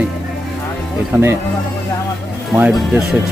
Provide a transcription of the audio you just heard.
এখানে মায়ের উদ্দেশ্যে।